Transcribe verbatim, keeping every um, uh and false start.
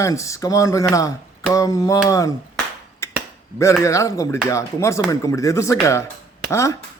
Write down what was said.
ಕಮಾನ್ ರಂಗಣ್ಣ, ಕಮಾನ್. ಬೇರೆ ಯಾರು ಅನ್ಕೊಂಡ್ಬಿಟ್ಟಿದ್ಯಾ? ಕುಮಾರಸ್ವಾಮಿ ಅನ್ಕೊಂಡ್ಬಿಟ್ಟಿದ್ಯಾ ಎದುರ್ಸಕ್ಕೆ? ಹಾಂ.